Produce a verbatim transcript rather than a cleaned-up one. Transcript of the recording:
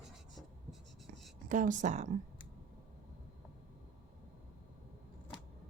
เก้าสาม